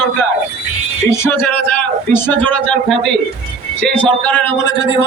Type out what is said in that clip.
সরকার, বিশ্বজোড়া যার খ্যাতি, সেই সরকারের আমলে যদি।